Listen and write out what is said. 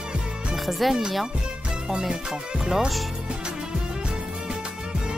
مخزنيه en même temps cloche.